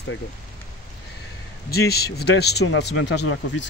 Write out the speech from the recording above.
Dziś w deszczu na cmentarzu Rakowickim.